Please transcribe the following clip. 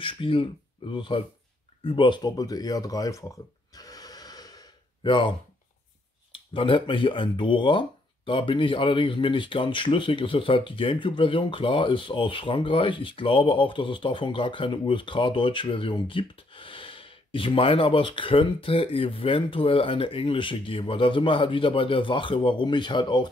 Spiel ist es halt übers Doppelte, eher Dreifache. Ja, dann hätten wir hier ein Dora. Da bin ich allerdings mir nicht ganz schlüssig. Es ist halt die GameCube-Version, klar, ist aus Frankreich. Ich glaube auch, dass es davon gar keine USK-deutsche Version gibt. Ich meine aber, es könnte eventuell eine englische geben, weil da sind wir halt wieder bei der Sache, warum ich halt auch